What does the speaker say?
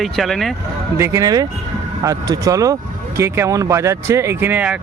এই চ্যানেলে দেখে নেবে। আর তো চলো কে কেমন বাজাচ্ছে এখানে।